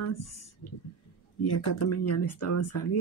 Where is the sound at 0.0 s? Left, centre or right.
Left.